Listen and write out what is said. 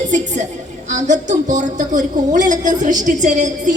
6 അകത്തും പുറത്തൊക്കെ ഒരു കോളിളക്കം സൃഷ്ടിച്ചൊരു.